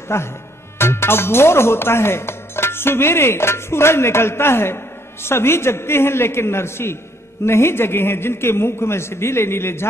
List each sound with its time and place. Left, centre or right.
0.1 s speech: left